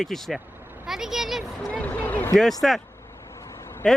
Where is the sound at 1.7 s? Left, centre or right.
Centre.